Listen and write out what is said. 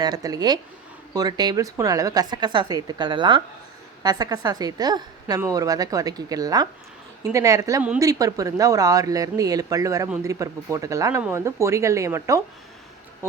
நேரத்துலையே ஒரு table spoon அளவு கசகசா சேர்த்துக்கிடலாம். கசகசா சேர்த்து நம்ம ஒரு வதக்கு வதக்கிக்கிடலாம். இந்த நேரத்தில் முந்திரி பருப்பு இருந்தால் ஒரு 6லேருந்து 7 பல் வரை முந்திரி பருப்பு போட்டுக்கலாம். நம்ம வந்து பொரிகல்லையை மட்டும்.